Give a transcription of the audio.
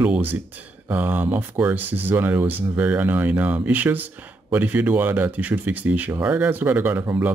Close it. Of course, this is one of those very annoying issues, but if you do all of that, you should fix the issue. Alright guys, we got a from Blog.